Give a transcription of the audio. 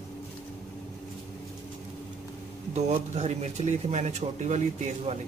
दो हरी मिर्च ली थी मैंने, छोटी वाली तेज़ वाली।